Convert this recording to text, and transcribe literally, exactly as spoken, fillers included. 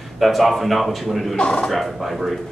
That's often not what you want to do in a cryptographic library.